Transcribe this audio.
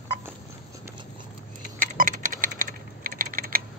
(no speech)